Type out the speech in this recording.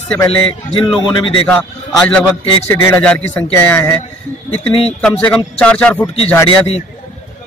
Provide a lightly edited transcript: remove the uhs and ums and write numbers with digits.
इससे पहले जिन लोगों ने भी देखा, आज लगभग 1 से 1,500 की संख्या यहाँ है। इतनी कम से कम 4-4 फुट की झाड़ियाँ थी।